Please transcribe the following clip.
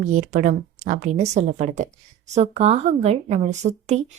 ஏற்படும் அப்படின்னு சொல்லப்படுது. ஸோ காகங்கள் நம்மளை சுற்றி